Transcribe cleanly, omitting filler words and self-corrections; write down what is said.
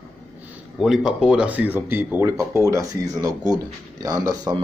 Whole heap a powder season, people. Whole heap a powder season no good. You understand?